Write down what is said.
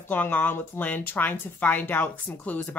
Going on with Lynn trying to find out some clues about